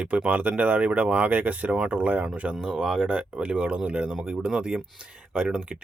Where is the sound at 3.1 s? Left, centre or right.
Right.